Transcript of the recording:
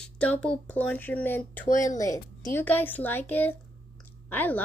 Double plungerman toilet. Do you guys like it? I love.